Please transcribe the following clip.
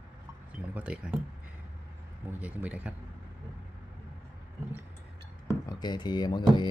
Chiều nay có tiệc rồi, mua về chuẩn bị đãi khách. Ok thì mọi người.